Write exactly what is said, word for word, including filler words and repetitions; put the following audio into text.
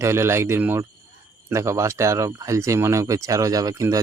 এটা হলো লাইকডির মোড়। দেখো বাসটা আরো ভালছে, মনে করছে আরো যাবে, কিন্তু।